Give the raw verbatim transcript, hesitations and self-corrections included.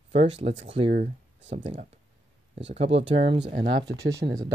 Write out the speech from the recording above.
First, let's clear something up. There's a couple of terms. An obstetrician is a